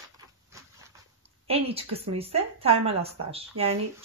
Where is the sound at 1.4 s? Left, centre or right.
Centre.